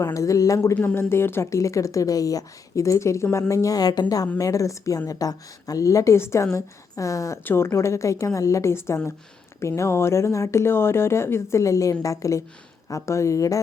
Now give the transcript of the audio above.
ഇതെല്ലാം കൂടി നമ്മൾ എന്ത് ചെയ്യുക, ഒരു ചട്ടിയിലേക്ക് എടുത്തിടുക ചെയ്യുക. ഇത് ശരിക്കും പറഞ്ഞു കഴിഞ്ഞാൽ ഏട്ടന്റെ അമ്മയുടെ റെസിപ്പിയാണ് കേട്ടോ. നല്ല ടേസ്റ്റാണ്, ചോറിന്റെ കൂടെയൊക്കെ കഴിക്കാൻ നല്ല ടേസ്റ്റാണ്. പിന്നെ ഓരോരോ നാട്ടിൽ ഓരോരോ വിധത്തിലല്ലേ ഉണ്ടാക്കൽ. അപ്പോൾ ഈടെ.